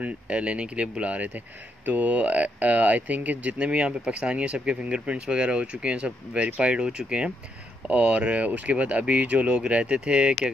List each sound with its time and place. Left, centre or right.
0.0 s speech: centre